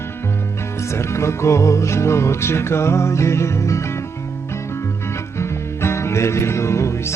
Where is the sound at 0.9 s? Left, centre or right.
Left.